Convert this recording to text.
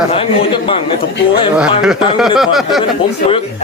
หายงูจักบังในถปูให้ปังปังในถอดเป็นผมปึก